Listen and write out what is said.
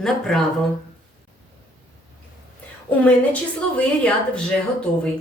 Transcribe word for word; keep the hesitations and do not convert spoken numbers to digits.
Направо. У мене числовий ряд вже готовий.